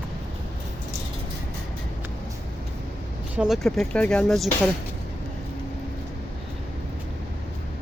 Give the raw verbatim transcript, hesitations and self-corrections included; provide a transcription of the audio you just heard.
İnşallah köpekler gelmez yukarı.